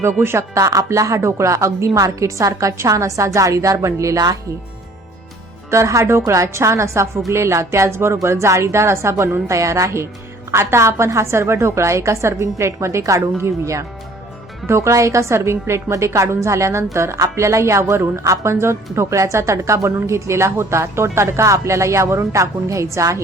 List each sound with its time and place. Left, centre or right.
0.0 s a woman's voice: right
0.5 s a woman's voice: right
2.0 s a woman's voice: right
5.7 s a woman's voice: right